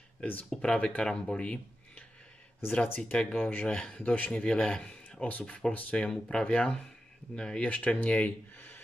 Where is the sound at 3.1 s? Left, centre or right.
Left.